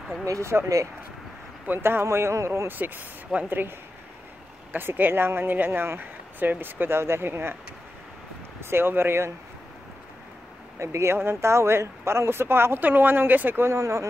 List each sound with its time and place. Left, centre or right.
0.2 s speech: right
1.7 s speech: right
2.7 s speech: right
4.7 s speech: right
8.6 s speech: right
10.8 s speech: right
13.7 s speech: right